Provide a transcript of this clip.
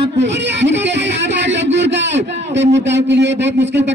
उनके सामने डोंगरगांव के लिए बहुत मुश्किल।